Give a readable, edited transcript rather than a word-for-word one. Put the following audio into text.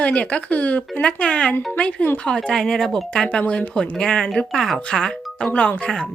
เนี่ยก็คือพนักงานไม่พึงพอใจในระบบการประเมินผลงานหรือเปล่าคะต้องลองถาม